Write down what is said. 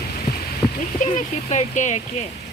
E se ela se perder aqui?